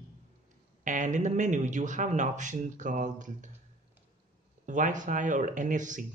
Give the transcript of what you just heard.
And in the menu you have an option called Wi-Fi or NFC.